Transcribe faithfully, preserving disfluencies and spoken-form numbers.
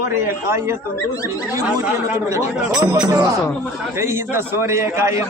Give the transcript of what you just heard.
ಸೋರೆಯ ಕಾಯಿಯ ತಂದು ವಿಭೂತಿಯನ್ನು ತುಂಬಿದರು. ಕೈ ಇದ್ದ ಸೋರೆಯ ಕಾಯಿಯನ್ನು.